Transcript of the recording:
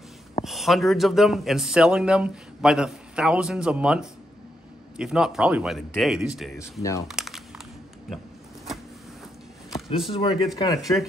Hundreds of them and selling them by the thousands a month? If not, probably by the day these days. No. No. This is where it gets kind of tricky.